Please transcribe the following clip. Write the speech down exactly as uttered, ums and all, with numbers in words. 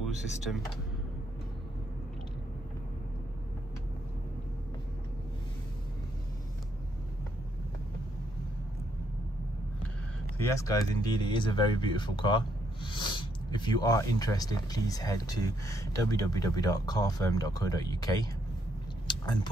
System. So yes guys, indeed it is a very beautiful car. If you are interested, please head to w w w dot car firm dot co dot U K and